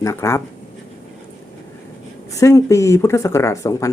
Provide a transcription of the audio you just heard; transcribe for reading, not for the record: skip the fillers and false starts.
นะครับ ซึ่งปีพุทธศักราช